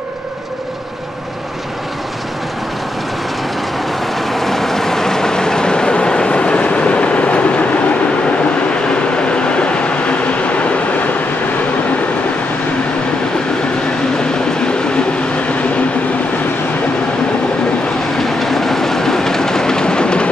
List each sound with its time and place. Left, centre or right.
4.3 s vehicle: centre; by 7.8 s left
9.3 s train: left
18.4 s train: centre